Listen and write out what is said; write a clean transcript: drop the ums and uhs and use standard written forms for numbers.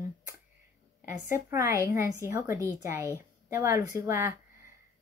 เซอร์ไพรส์จั่งซั้นซี้ เขาก็ดีใจ แต่ว่ารู้สึกว่า